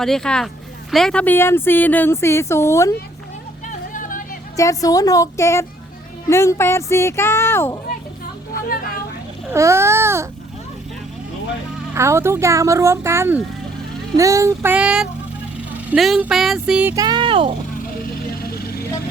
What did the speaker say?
วัสดีค่ะ เลขทะเบียน 4140 7067 1849 เออ เอาทุกอย่างมารวมกัน 18 1849